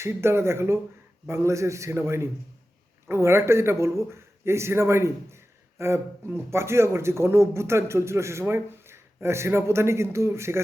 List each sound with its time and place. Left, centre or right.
0.0 s a man's voice: right